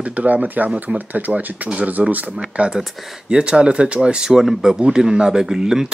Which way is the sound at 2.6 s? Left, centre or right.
Right.